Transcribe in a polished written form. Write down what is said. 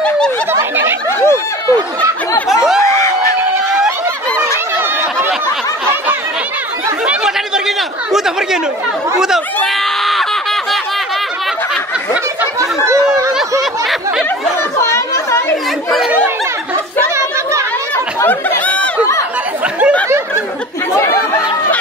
पछाडि फर्किन, उता फर्किनु, उता।